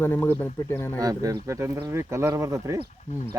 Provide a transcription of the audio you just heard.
ನಿಮಗೆ benefit ಏನೇನಾಗೈತೆ? Benefit ಅಂದ್ರೆ ರೀ, ಕಲರ್ ಬರ್ತೈತೆ ರೀ.